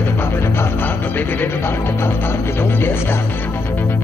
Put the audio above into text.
Pop, pop, pop, baby, baby, pop, pop, pop, you don't dare stop.